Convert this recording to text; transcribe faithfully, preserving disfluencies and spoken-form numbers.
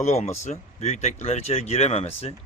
Olması, büyük tekneler içeri girememesi.